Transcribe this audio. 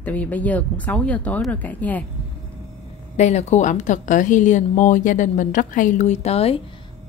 Tại vì bây giờ cũng 6 giờ tối rồi cả nhà. Đây là khu ẩm thực ở Hillion Mall, gia đình mình rất hay lui tới.